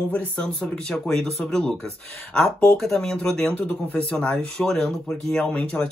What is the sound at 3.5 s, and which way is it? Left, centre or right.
A man's voice, left.